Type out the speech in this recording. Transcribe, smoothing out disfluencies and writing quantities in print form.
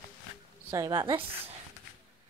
Sorry about this.